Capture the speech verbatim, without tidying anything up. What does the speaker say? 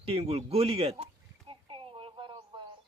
टेंगुळ गोलीगत. टेंगुळ बरोबर.